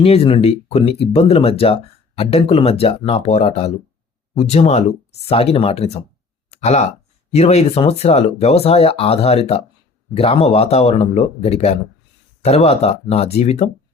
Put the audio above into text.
Teenage నుండి కొన్ని ఇబ్బందుల మధ్య, అడ్డంకుల మధ్య నా పోరాటాలు, ఉద్యమాలు సాగిన మాట నిజం. అలా 25 సంవత్సరాలు వ్యవసాయ ఆధారిత గ్రామ వాతావరణంలో గడిపాను. తర్వాత నా జీవితం.